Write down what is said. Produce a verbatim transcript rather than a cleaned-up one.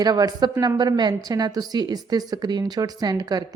میرا WhatsApp number mention آ، تسیں اس تے screen shot send کر کے۔